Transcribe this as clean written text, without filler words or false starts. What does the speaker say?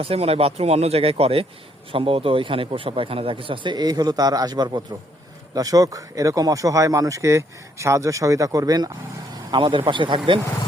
আছে, মনে হয় বাথরুম অন্য জায়গায় করে, সম্ভবত ওইখানে প্রস্রাব পায়খানা যা কিছু আছে। এই হলো তার আসবাবপত্র। দর্শক, এরকম অসহায় মানুষকে সাহায্য সহযোগিতা করবেন, আমাদের পাশে থাকবেন।